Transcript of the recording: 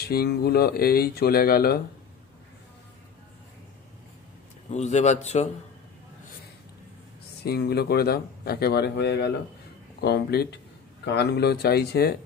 শিংগুলো এই চলে গেল, বুঝতে পারছো? শিংগুলো করে দাও, একেবারে হয়ে গেল কমপ্লিট। কানগুলো চাইছে।